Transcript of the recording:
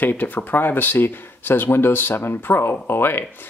Taped it for privacy, says Windows 7 Pro OA.